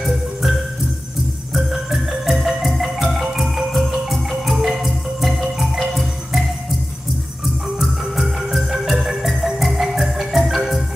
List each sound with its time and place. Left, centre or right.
0.0 s music: centre
1.5 s marimba: centre
7.4 s marimba: centre